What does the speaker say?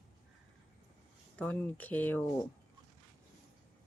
ต้นเคล